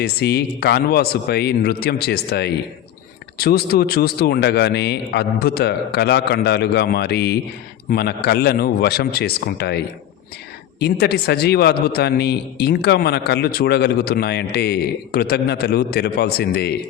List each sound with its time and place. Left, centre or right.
0.0 s a man's voice: left